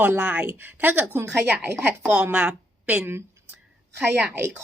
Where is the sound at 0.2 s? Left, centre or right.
Right.